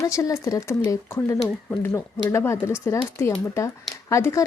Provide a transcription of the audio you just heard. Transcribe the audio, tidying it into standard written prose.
చలన స్థిరత్వం లేకుండాను ఉండును. రుణబాధలు, స్థిరాస్తి అమ్ముట, అధికార.